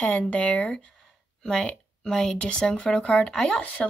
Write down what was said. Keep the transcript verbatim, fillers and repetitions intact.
And there, my my Jisung photo card. I got so